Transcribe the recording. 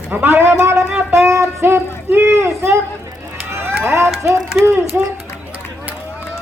มาแล้วมาแล้ว80 20 80 20.